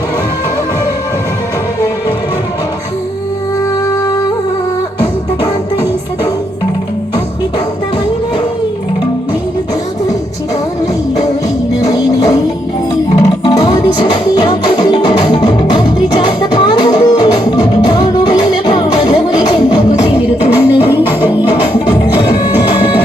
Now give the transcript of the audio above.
అంతకాంత సతి అగ్నితప్తమైనది, నేను త్యాగమిచ్చి తాను నీలో లీనమైనది. ఆదిశక్తి ఆకృతి అద్రిజాత పార్వతి, తానువైన ప్రాణధముని చెంతకు చేరుకున్నది.